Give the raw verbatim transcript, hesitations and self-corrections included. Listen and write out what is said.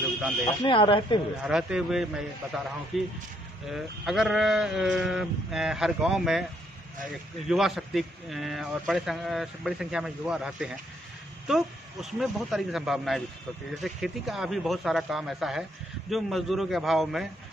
योगदान देगा। अपने यहाँ रहते हुए रहते हुए मैं बता रहा हूँ कि अगर हर गांव में एक युवा शक्ति और बड़े बड़ी संख्या में युवा रहते हैं तो उसमें बहुत सारी संभावनाएं विकसित होती है। जैसे खेती का अभी बहुत सारा काम ऐसा है जो मजदूरों के अभाव में।